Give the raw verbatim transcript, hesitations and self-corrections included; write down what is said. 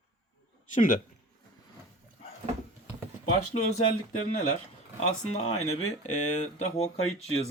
Şimdi başlı özellikleri neler? Aslında aynı bir e, Dahua kayıt cihazı.